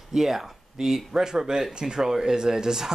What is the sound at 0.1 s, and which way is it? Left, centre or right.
Speech, centre.